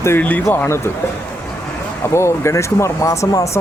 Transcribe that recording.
തെളിവാണിത്. അപ്പോൾ ഗണേഷ് കുമാർ മാസം മാസം.